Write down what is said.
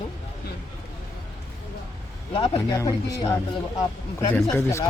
లోపలికి ఎక్కడికి అసలు ఆ premises?